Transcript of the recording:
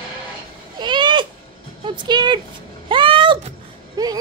I'm scared. Help!